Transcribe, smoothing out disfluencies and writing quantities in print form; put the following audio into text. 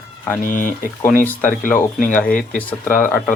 आणि 19 तारखेला ओपनिंग आहे ते 17-18.